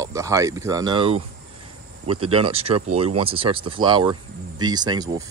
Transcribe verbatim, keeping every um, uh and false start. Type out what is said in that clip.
The height, because I know with the donuts triploid, once it starts to flower, these things will